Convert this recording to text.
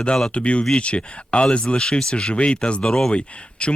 Тобі у вічі, але залишився живий та здоровий. Чому?